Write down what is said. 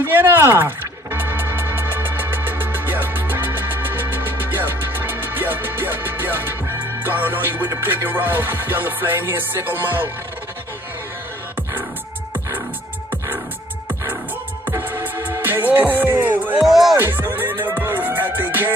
Změna! Yeah. Gone on you with the pick and roll. Young Flame, he in sicko mode. Oh.